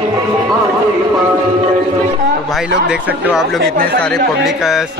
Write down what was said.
तो भाई लोग देख सकते हो आप लोग, इतने सारे पब्लिक।